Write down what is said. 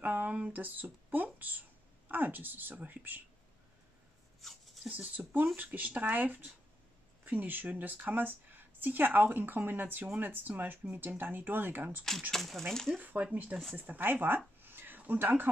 Das ist so bunt. Ah, das ist aber hübsch. Das ist so bunt gestreift. Finde ich schön. Das kann man sicher auch in Kombination jetzt zum Beispiel mit dem Dandidori ganz gut schon verwenden. Freut mich, dass das dabei war. Und dann